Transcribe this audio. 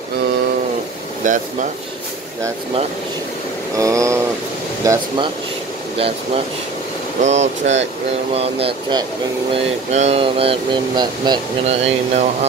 That's much. That's much. That's much. That's much. Oh, track, I'm on that track, and wait, oh, that, that, I ain't no.